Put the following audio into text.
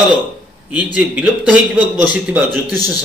ଏଇ ଯେ ବିଲୁପ୍ତ ହେଇଯିବାକୁ ବସିଥିବା ଜ୍ୟୋତିଷ।